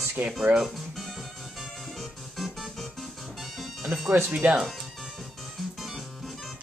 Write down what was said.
Escape rope. And of course we don't.